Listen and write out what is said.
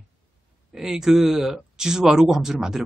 그 지수화 로그 함수를 만들었.